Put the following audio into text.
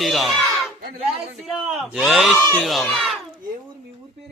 శ్రీరామ్. జై శ్రీరామ్. జై శ్రీరామ్. ఏ ఊరు మీ ఊరు పేరు?